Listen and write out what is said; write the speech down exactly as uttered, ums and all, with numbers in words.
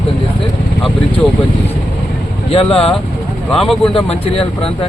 చేస్తే ఆ bridge open చేసి, ఇలా రామగుండం మంచిర్యాల ప్రాంతానికి.